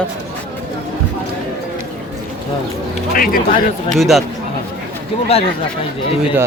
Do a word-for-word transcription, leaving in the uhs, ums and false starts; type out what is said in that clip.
দুই দাঁত। কেবল বাইরে। দুই দাঁত।